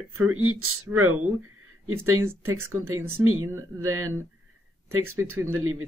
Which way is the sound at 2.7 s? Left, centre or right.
Right.